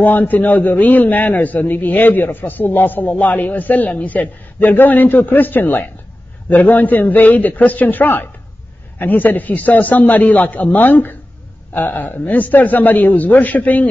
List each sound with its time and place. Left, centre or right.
0.0 s a man's voice: left